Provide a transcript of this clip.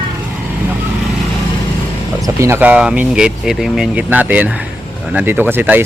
No. Sa pinaka main gate, ito yung main gate natin. Nandito kasi tayo.